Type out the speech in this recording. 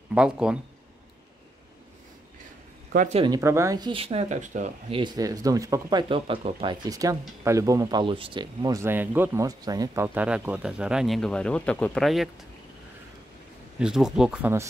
Балкон. Квартира не проблематичная, так что если вздумаете покупать, то покупайте. Искян по-любому получите. Может занять год, может занять полтора года. Заранее говорю. Вот такой проект. Из двух блоков она.